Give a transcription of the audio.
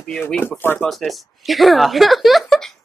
Be a week before I post this.